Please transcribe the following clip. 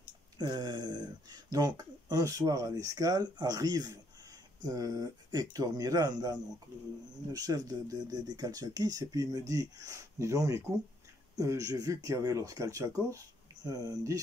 Donc, un soir à l'escale, arrive Hector Miranda, donc le chef des Calchakis, et puis il me dit, dis donc, Mikou, j'ai vu qu'il y avait Los Calchacos, un disque.